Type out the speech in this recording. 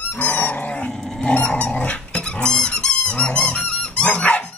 (no speech)